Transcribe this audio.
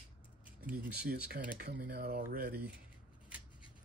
And you can see it's kind of coming out already.